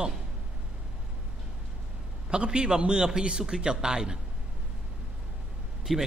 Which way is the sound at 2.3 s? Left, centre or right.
Right.